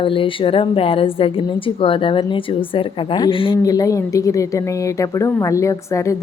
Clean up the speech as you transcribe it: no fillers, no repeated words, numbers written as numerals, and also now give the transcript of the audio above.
Dhavaleswaram barrage దగ్గర నుంచి గోదావరిని చూసారు కదా. ఈవినింగ్ ఇలా ఇంటికి రిటర్న్ అయ్యేటప్పుడు మళ్ళీ ఒకసారి.